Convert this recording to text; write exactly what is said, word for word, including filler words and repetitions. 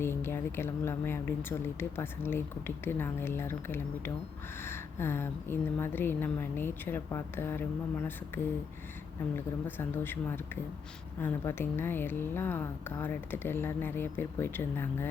எங்கேயாவது கிளம்பலாமே அப்படின்னு சொல்லிட்டு பசங்களையும் கூட்டிகிட்டு நாங்கள் எல்லோரும் கிளம்பிட்டோம். இந்த மாதிரி நம்ம நேச்சரை பார்த்தா ரொம்ப மனசுக்கு நம்மளுக்கு ரொம்ப சந்தோஷமாக இருக்குது. அதில் பார்த்திங்கன்னா எல்லாம் கார் எடுத்துகிட்டு எல்லோரும் நிறைய பேர் போயிட்டுருந்தாங்க.